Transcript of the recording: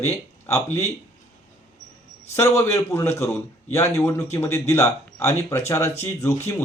आपली सर्व वेळ पूर्ण करून या निवडणुकीमध्ये दिला आणि प्रचाराची जोखीम.